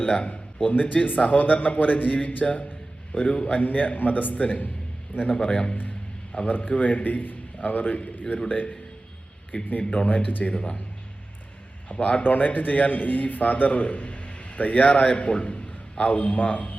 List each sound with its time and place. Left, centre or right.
0.0 s a man's voice: left
0.3 s a man's voice: left
2.0 s a man's voice: left
4.4 s a man's voice: left
6.5 s a man's voice: left
10.5 s a man's voice: left
11.9 s a man's voice: left
12.2 s a man's voice: left